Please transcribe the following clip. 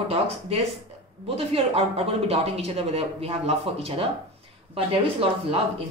Talks, there's both of you are going to be doubting each other whether we have love for each other, but there is a lot of love in.